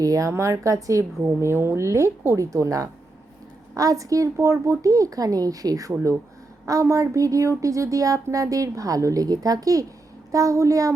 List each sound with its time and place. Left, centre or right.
0.0 s speech: right
1.4 s a woman's voice: right